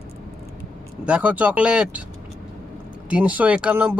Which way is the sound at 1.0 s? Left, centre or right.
Centre.